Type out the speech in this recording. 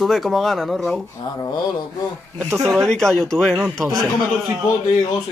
Tú ves cómo gana, ¿no, Raúl? Claro, loco. Esto se lo dedica a YouTube, ¿no? Entonces. Come todo el cipote, José.